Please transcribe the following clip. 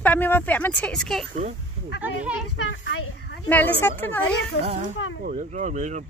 Bare med mig beder med teske. Malle, sæt dig ned her. Hjem, så er jeg med.